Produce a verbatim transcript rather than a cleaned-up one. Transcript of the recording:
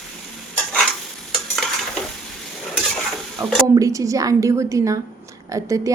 कोंबडीची जी अंडी होती ना, तर ती.